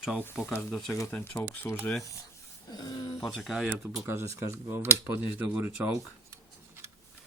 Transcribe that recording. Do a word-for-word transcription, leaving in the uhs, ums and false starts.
Czołg, pokaż, do czego ten czołg służy. Poczekaj, ja tu pokażę z każdego. Weź podnieść do góry czołg.